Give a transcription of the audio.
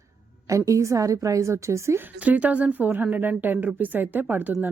And ఈ sari price వచ్చేసి ₹3410 అయితే పడుతుంది.